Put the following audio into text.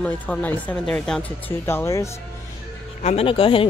Normally $12.97, they're down to $2. I'm gonna go ahead and